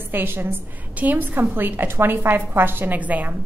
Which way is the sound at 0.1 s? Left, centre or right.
Right.